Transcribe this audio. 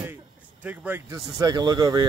Hey, take a break just a second. Look over here.